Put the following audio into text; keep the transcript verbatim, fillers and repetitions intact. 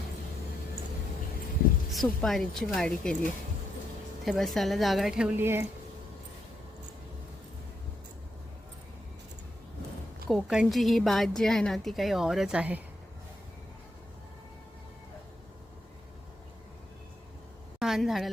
सुपारीची वाडी केली आहे, इथे बसायला जागा ठेवली आहे. कोकणची ही बात जी आहे ना ती काही औरच आहे. छान झाडं.